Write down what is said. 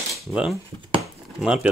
Да? На